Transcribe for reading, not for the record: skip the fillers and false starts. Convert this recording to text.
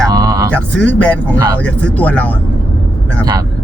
อยากซื้อแบรนด์ของเราอยากซื้อตัวเรา นะครับ ครับ